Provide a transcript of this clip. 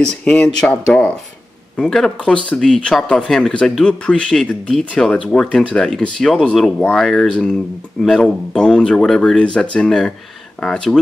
His hand chopped off. And we'll get up close to the chopped off hand because I do appreciate the detail that's worked into that. You can see all those little wires and metal bones or whatever it is that's in there. It's a really